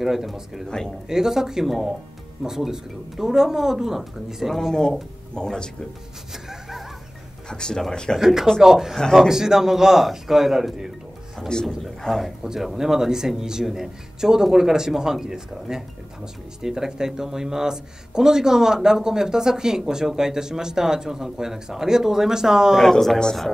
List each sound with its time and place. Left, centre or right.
0.0 s speech: centre
0.7 s speech: centre
1.0 s speech: centre
5.3 s speech: centre
7.4 s speech: centre
8.2 s speech: centre
22.8 s speech: centre